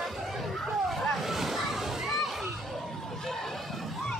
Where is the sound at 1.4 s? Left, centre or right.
Centre.